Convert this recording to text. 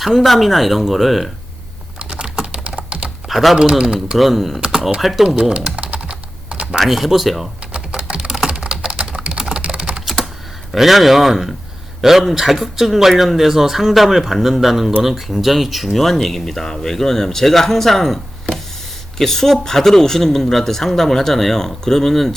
상담이나 이런 거를 받아보는 그런 활동도 많이 해보세요. 왜냐면 여러분 자격증 관련돼서 상담을 받는다는 거는 굉장히 중요한 얘기입니다. 왜 그러냐면 제가 항상 이렇게 수업 받으러 오시는 분들한테 상담을 하잖아요. 그러면은